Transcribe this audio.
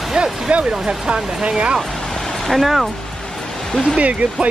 Yeah, it's too bad we don't have time to hang out. I know. This would be a good place.